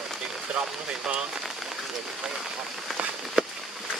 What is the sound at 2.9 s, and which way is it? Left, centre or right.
Rain on surface, centre.